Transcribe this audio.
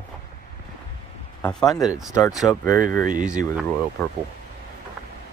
I find that it starts up very, very easy with the Royal Purple.